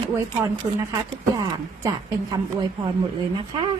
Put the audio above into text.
อวยพรคุณนะคะ ทุกอย่างจะเป็นคำอวยพรหมดเลยนะคะ